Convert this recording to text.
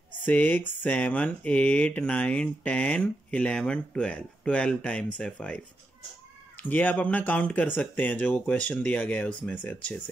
6 7 8 9 10 11 12, 12 times है 5। ये आप अपना काउंट कर सकते हैं जो वो क्वेश्चन दिया गया है उसमें से अच्छे से।